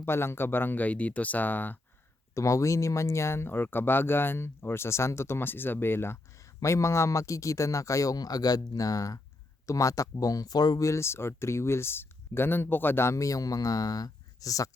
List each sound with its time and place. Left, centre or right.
0.0 s speech: left
2.3 s speech: left
10.8 s speech: left